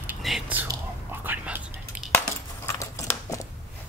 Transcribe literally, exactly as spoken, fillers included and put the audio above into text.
熱をわかりますね。